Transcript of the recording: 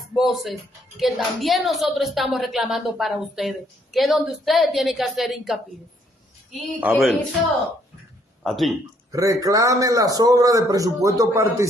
Voces que también nosotros estamos reclamando para ustedes, que es donde ustedes tienen que hacer hincapié. A ver. A ti. Reclamen las obras de presupuesto participativo.